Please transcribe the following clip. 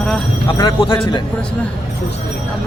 আপনারা কোথায় ছিলেন?